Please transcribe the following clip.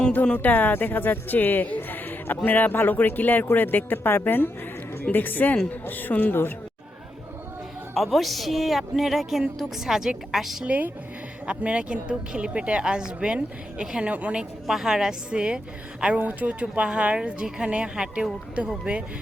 ধনুটা দেখা যাচ্ছে, আপনারা ভালো করে ক্লিয়ার করে দেখতে পারবেন। দেখছেন সুন্দর। অবশ্যই আপনারা কিন্তু সাজেক আসলে আপনারা কিন্তু হেলিপ্যাডে আসবেন। এখানে অনেক পাহাড় আছে, আর উঁচু উঁচু পাহাড় যেখানে হাঁটে উঠতে হবে।